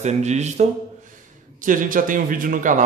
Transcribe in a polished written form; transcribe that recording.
Western Digital, que a gente já tem um vídeo no canal.